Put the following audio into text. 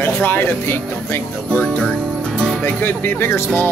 Try to peek, don't think the word dirt. They could be big or small.